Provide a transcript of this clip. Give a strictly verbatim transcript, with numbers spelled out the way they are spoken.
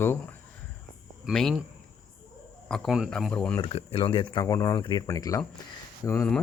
So main account number ஒன்று இருக்குது. இதில் வந்து எத்தனை அக்கௌண்ட் வேணாலும் க்ரியேட் பண்ணிக்கலாம். இது வந்து நம்ம.